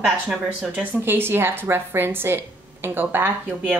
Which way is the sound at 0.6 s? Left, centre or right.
Centre.